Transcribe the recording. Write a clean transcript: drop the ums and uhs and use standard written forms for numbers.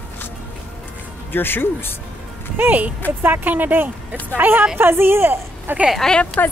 Your shoes. Hey, it's that kind of day. It's that I have fuzzy. Okay, I have fuzzy.